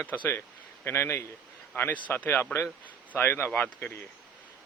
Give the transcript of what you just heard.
થશે એને નહીં. આની સાથે આપણે સારી રીતના વાત કરીએ.